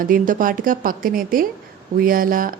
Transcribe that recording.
దీంతో పాటుగా పక్కనైతే ఉయ్యాల.